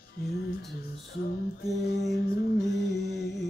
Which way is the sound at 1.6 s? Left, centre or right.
Left.